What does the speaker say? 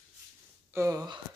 Ugh.